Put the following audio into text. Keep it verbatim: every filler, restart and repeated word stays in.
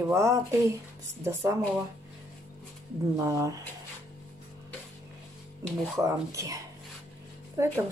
До самого дна буханки. Поэтому